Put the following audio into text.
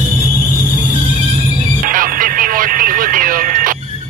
About 50 more feet will do. Over.